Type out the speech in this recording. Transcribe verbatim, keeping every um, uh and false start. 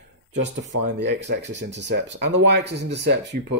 Just to find the x-axis intercepts and the y-axis intercepts, you put